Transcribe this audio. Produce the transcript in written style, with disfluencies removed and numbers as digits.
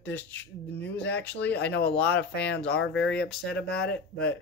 This news, actually. I know a lot of fans are very upset about it, but